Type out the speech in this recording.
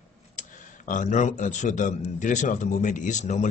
So the direction of the movement is normal.